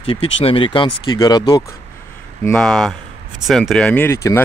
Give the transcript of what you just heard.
Типичный американский городок в центре Америки, на